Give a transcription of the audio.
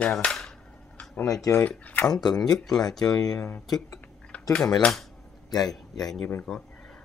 Ra rồi. Con này chơi ấn tượng nhất là chơi trước trước ngày 15, dày dày như bên cối.